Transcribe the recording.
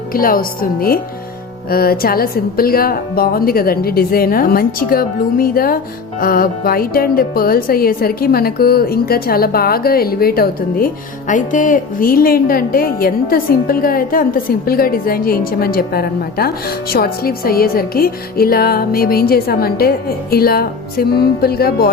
ఇలా వస్తుంది. చాలా సింపుల్ గా బాగుంది కదండి డిజైన్. మంచిగా బ్లూ మీద white and pearls అయ్యేసరికి మనకు ఇంకా చాలా బాగా ఎలివేట్ అవుతుంది. అయితే వీళ్ళు ఏంటంటే ఎంత సింపుల్ గా అయితే అంత సింపుల్ గా డిజైన్ చేయించమని చెప్పారనమాట. షార్ట్ స్లీవ్స్ అయ్యేసరికి ఇలా మేము ఏం చేసామంటే ఇలా సింపుల్ గా.